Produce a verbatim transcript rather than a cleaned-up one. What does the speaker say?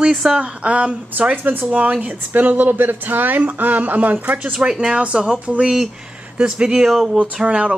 Lisa. Um, sorry it's been so long. It's been a little bit of time. Um, I'm on crutches right now, so hopefully this video will turn out